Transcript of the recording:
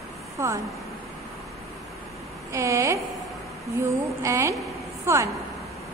Fun. F U N, fun.